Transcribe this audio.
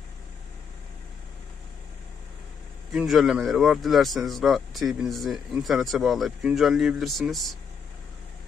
Güncellemeleri var. Dilerseniz teybinizi internete bağlayıp güncelleyebilirsiniz.